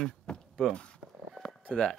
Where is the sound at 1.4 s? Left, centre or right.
Centre.